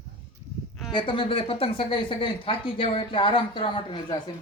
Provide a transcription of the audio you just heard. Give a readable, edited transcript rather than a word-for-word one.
કે તમે બધા પતંગ સગાઈ સગાઈ થાકી ગયા હોય એટલે આરામ કરવા માટે રજા છે.